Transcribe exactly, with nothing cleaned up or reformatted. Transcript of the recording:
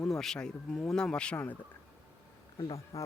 മൂന്ന് വർഷമായി. ഇത് മൂന്നാം വർഷമാണിത്. കണ്ടോ?